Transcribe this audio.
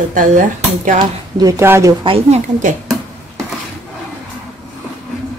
Từ từ á, mình cho vừa khuấy nha các anh chị.